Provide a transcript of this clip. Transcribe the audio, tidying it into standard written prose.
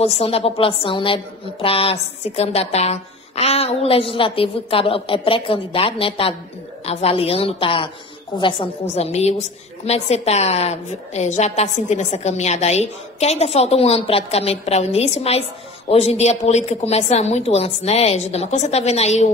Posição da população, né, para se candidatar. O legislativo é pré-candidato, né, tá avaliando, tá conversando com os amigos. Como é que você já está sentindo essa caminhada aí? Que ainda falta um ano praticamente para o início, mas hoje em dia a política começa muito antes, né, Gildama? Como você está vendo aí?